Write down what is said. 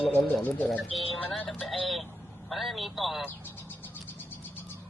เหลือรุ่นเดียวกัน มีมันน่าจะเป็นไอมันน่าจะมีกล่อง